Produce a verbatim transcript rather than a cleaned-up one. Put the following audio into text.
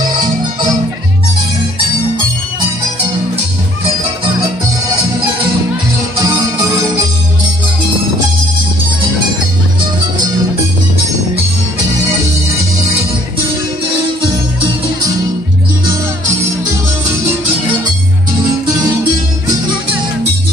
(no speech)